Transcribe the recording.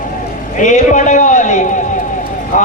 ఏ పాట కావాలి?